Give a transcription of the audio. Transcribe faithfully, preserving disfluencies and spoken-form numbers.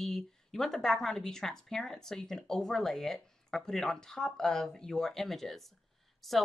You want the background to be transparent so you can overlay it or put it on top of your images. So